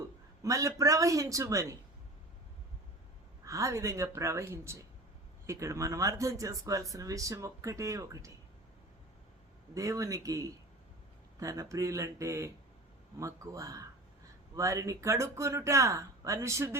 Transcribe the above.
మళ్ళీ ప్రవహించుమని. ఆ విధంగా ప్రవహించాయి. ఇక్కడ మనం అర్థం చేసుకోవాల్సిన విషయం ఒక్కటే ఒకటి, దేవునికి తన ప్రియులంటే మక్కువ. వారిని కడుక్కొనుట, వారిని శుద్ధి.